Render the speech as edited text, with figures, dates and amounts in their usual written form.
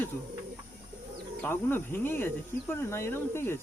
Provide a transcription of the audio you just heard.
তো পাগুলো ভেঙে গেছে কি করে না এরকম হয়ে গেছে।